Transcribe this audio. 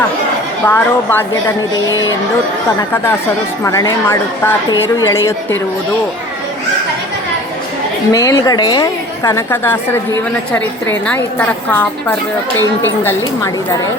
ಬಾರೋ ಭಾಗ್ಯದ ನಿಧಿಯೇ ಎಂದು ಕನಕದಾಸರು ಸ್ಮರಣೆ ಮಾಡುತ್ತಾ ತೇರು ಎಳೆಯುತ್ತಿರುವುದು. ಮೇಲ್ಗಡೆ ಕನಕದಾಸರ ಜೀವನ ಚರಿತ್ರೆನ ಈ ಥರ ಕಾಪರ್ ಪೇಂಟಿಂಗಲ್ಲಿ ಮಾಡಿದ್ದಾರೆ.